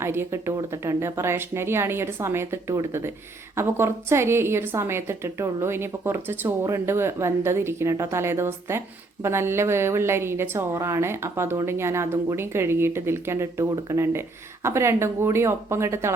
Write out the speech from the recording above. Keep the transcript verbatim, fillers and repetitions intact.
അരിയൊക്കെ ഇട്ട് കൊടുത്തിട്ടുണ്ട്. അപ്പോൾ റേഷനരിയാണ് ഈ ഒരു സമയത്ത് ഇട്ട് കൊടുത്തത്. അപ്പോൾ കുറച്ച് അരി ഈ ഒരു സമയത്ത് ഇട്ടിട്ടുള്ളൂ. ഇനിയിപ്പോൾ കുറച്ച് ചോറുണ്ട് വെന്തതിരിക്കണം കേട്ടോ, തലേ ദിവസത്തെ. അപ്പോൾ നല്ല വേവുള്ള അരീന്റെ ചോറാണ്. അപ്പോൾ അതുകൊണ്ട് ഞാൻ അതും കൂടി കഴുകിയിട്ട് ഇതിലേക്കാണ്ട് ഇട്ട് കൊടുക്കുന്നുണ്ട്. അപ്പോൾ രണ്ടും കൂടി ഒപ്പം ഇങ്ങോട്ട് തിള.